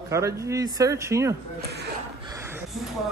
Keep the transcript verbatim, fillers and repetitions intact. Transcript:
Cara de certinho.